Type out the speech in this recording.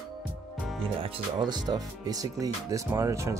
You can access all the stuff. Basically, this monitor turns